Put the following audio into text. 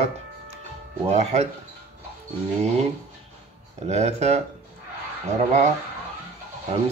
1 2 3 4 5.